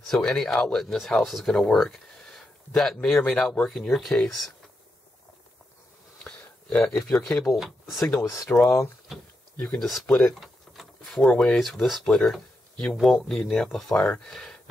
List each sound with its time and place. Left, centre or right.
0.1 s speech: centre
6.8 s speech: centre
7.5 s speech: centre
8.2 s speech: left
8.5 s speech: left
9.8 s speech: centre